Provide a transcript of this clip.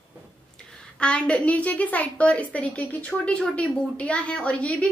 and नीचे की side पर इस तरीके की छोटी छोटी बूटियां हैं और ये भी